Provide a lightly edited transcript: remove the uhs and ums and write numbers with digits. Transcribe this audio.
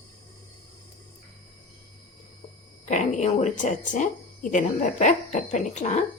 கிழங்கையும் உரிச்சாச்சு. இதை நம்ம இப்போ கட் பண்ணிக்கலாம்.